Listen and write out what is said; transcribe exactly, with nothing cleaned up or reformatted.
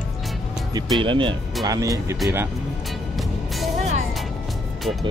กี่ปีแล้วเนี่ยร้านนี้กี่ปีแล้ว เท่าไหร่ หก